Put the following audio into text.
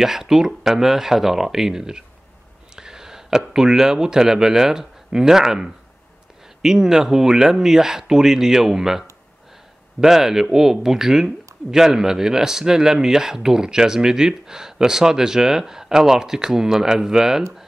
Yahdur, əmə, hədara eynidir. Ət-tullabu, tələbələr, nəam, İnnəhu ləm yahduril yevmə. Bəli, o bugün gəlmədi. Yəni, əslində ləm yahdur cəzm edib və sadəcə əl artiklından əvvəl.